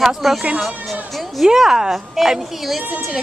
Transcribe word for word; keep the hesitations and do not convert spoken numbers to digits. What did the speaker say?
Housebroken? Heartbroken. Yeah. And he listened to the